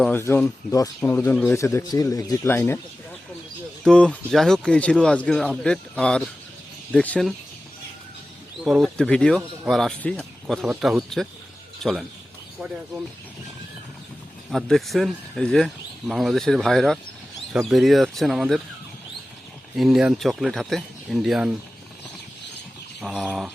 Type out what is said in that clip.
10 জন, 10-15 জন রয়েছে দেখছি এক্সিট লাইনে। তো যাই হোক, এই ছিল আজকের আপডেট। আর দেখছেন পরবর্তী ভিডিও, আবার আসছি, কথাবার্তা হচ্ছে, চলেন। আর দেখছেন এই যে বাংলাদেশের ভাইরা সব বেরিয়ে যাচ্ছেন আমাদের ইন্ডিয়ান চকলেট হাতে, ইন্ডিয়ান।